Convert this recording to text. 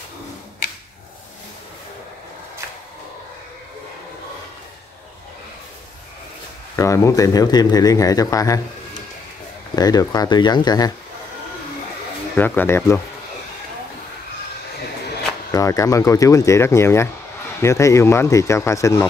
Rồi muốn tìm hiểu thêm thì liên hệ cho Khoa ha, để được Khoa tư vấn cho ha. Rất là đẹp luôn. Rồi cảm ơn cô chú anh chị rất nhiều nha. Nếu thấy yêu mến thì cho Khoa xin một.